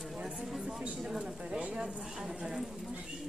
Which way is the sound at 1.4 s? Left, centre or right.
Right.